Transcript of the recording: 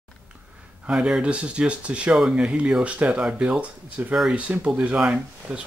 Hi there, this is just showing a heliostat I built. It's a very simple design. That's